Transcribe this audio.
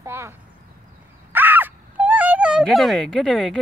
Get away, get away, get.